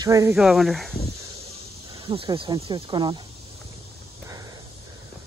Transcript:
Which way do we go, I wonder? Let's go this way and see what's going on.